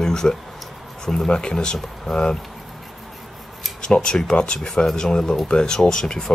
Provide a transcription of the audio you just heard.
Move it from the mechanism. It's not too bad, to be fair, there's only a little bit. It's all simply.